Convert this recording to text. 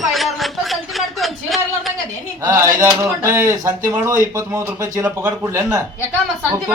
500-600 ರೂಪಾಯಿ ಸಂತಿ ಮಾಡ್ತೀವಿ, ಒಂದ್ ಚೀಲ ಇರ್ಲಾರ್ದಂಗ ಅದೇ ನೀ. 500-600 ರೂಪಾಯಿ ಸಂತಿ ಮಾಡು, 20-30 ರೂಪಾಯಿ ಚೀಲ ಪಗಾರ ಕೊಡ್ಲೇನ? ಯಾಕಮ್ಮ ಸಂತಿ?